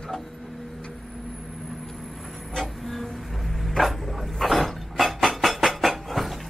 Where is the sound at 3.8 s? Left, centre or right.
Centre.